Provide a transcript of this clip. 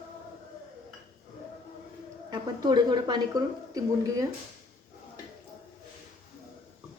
आपण थोडं थोडं पाणी करून तिंबून घेऊया.